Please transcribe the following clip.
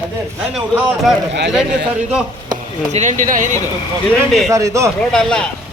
नहीं, उठाओ sir, ಚಿರಂಡಿ sir ಇದು. ಚಿರಂಡಿನ ಏನಿದು? ಚಿರಂಡಿ ಸರ್ ಇದು. ರೋಡ್ ಅಲ್ಲ.